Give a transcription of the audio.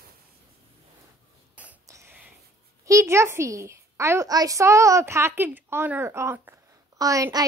Hey Jeffy, I saw a package on I